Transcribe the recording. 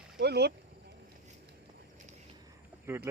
โอ้ยหลุด หลุด